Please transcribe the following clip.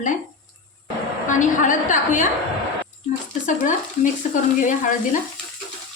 आणि हळद टाकूया. मस्त सगळं मिक्स करून घेऊया हळदीला.